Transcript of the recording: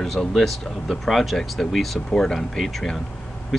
There's a list of the projects that we support on Patreon. We